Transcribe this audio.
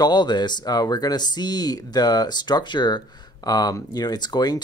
This, we're going to see the structure, it's going